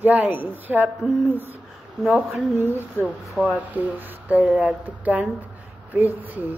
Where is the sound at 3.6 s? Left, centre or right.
Right.